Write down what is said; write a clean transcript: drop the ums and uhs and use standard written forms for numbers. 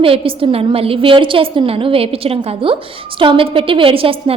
వేపిస్తున్నాను, మళ్ళీ వేడి చేస్తున్నాను, వేపించడం కాదు, స్టవ్ మీద పెట్టి వేడి చేస్తున్నాను.